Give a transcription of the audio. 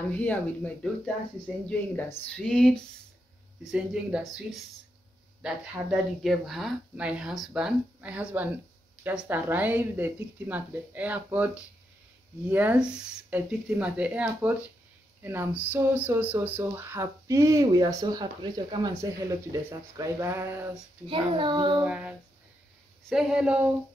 I'm here with my daughter. She's enjoying the sweets. She's enjoying the sweets that her daddy gave her, my husband. My husband just arrived. I picked him at the airport. Yes, I picked him at the airport. And I'm so, so, so, so happy. We are so happy. Rachel, come and say hello to the subscribers, to our viewers. Say hello.